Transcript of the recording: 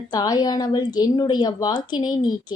தாயானவள் என்னுடைய வாக்கினை நீ.